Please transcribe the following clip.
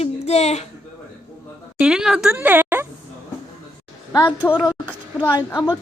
Şimdi Senin adın ne? Ben Torok Prime ama.